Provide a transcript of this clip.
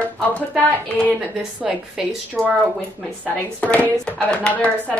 I'll put that in this like face drawer with my setting sprays. I have another setting